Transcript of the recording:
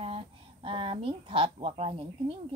miếng thịt hoặc là những cái miếng.